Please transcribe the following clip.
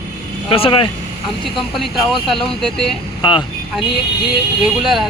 कसं काय? आमची company travels allowance देते आणि जे रेग्युलर.